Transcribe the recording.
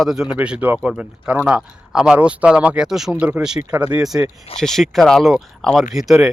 জন্য বেশি দোয়া করবেন, কেননা আমার ওস্তাদ আমাকে এত সুন্দর করে শিক্ষাটা দিয়েছে, সে শিক্ষার আলো আমার ভিতরে।